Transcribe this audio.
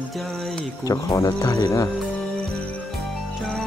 Cho khó nó ta thì nè.